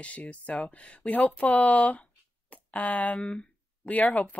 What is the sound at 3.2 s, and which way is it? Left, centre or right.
Speech, left.